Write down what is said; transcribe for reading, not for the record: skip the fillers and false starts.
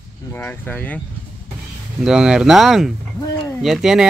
Va, está bien. Don Hernán, ¿ya tiene